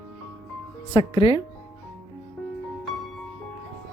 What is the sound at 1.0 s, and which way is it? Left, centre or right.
Speech, left.